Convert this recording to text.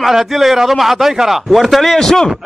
Haddii la yidhahdo ma caddayn karaa? War Taliye Shub.